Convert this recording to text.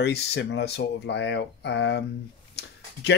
Very similar sort of layout.